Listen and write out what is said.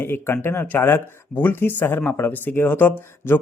એક કન્ટેનર ચાલક ભૂલથી શહેરમાં પ્રવેશી ગયો હતો. જો.